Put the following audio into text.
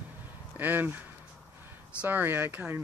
And sorry, I kind